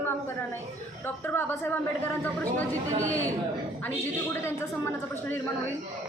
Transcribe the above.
माफ करणार नाही. डॉक्टर बाबासाहेब आंबेडकरांचा प्रश्न जिथेही येईल आणि जिथे कुठे त्यांचा सन्मानाचा प्रश्न निर्माण होईल.